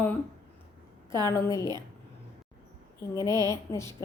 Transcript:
കാണുന്നില്ല. ഇങ്ങനെ.